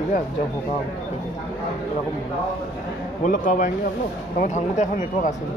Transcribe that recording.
जब होगा এরকম বললো। বললো कब आएंगे आप लोग? তোমার থাঙ্গুতে এখন নেটওয়ার্ক আসেনি।